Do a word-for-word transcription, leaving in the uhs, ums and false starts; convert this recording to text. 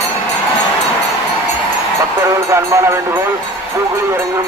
பக்தர்களுக்கு அன்பான வேண்டுகோள், பூக்குழி இறங்கும்.